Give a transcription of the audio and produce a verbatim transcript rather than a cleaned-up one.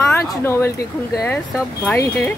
पांच नोवेल्टी खुल गए हैं, सब भाई है।